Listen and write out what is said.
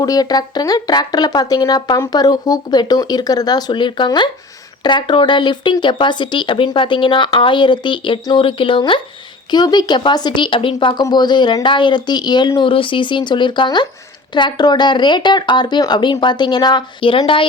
கூடிய டிராக்டருங்க. டிராக்டரில் பார்த்தீங்கன்னா பம்பரும் ஹூக் பெட்டும் இருக்கிறதா சொல்லியிருக்காங்க. டிராக்டரோட லிஃப்டிங் கெப்பாசிட்டி அப்படின்னு பார்த்தீங்கன்னா 1800 கிலோங்க. கியூபிக் கெப்பாசிட்டி அப்படின்னு பார்க்கும்போது 2700 சிசின்னு சொல்லியிருக்காங்க. டிராக்டரோட ரேட்டட் ஆர்பிஎம் அப்படின்னு பார்த்தீங்கன்னா 2000.